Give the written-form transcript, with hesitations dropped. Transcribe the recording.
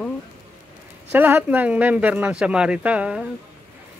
Sa lahat ng member ng Samaritan.